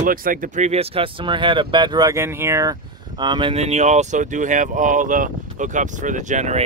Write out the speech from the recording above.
Looks like the previous customer had a BedRug in here. And then you also do have all the hookups for the generator.